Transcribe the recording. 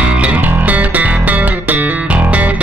(no speech)